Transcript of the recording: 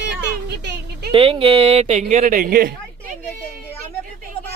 टेंगे टेंगे रे टेंगे.